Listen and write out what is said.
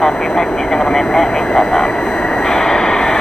35 gentlemen at 8,000.